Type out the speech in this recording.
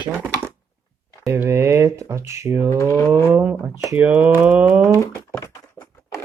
Evet, açıyorum, açıyorum.